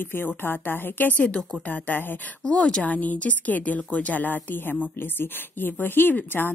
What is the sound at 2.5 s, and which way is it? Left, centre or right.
A woman's voice, left.